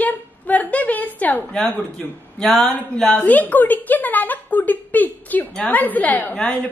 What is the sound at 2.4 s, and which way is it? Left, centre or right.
Speech, centre.